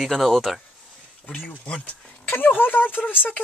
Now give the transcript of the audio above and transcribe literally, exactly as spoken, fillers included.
Gonna order? What do you want? Can you hold on for a second?